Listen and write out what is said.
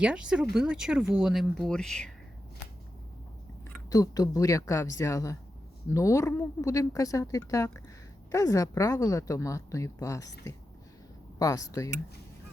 Я ж зробила червоним борщ. Тобто буряка взяла норму, будемо казати так, та заправила томатною пастою.